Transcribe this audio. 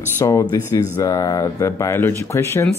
So this is the biology questions.